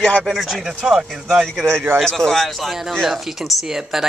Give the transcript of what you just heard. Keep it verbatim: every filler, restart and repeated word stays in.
You have energy to talk. If not, you could have had your eyes closed. Yeah, before I was like, Yeah, I don't know if you can see it, but I.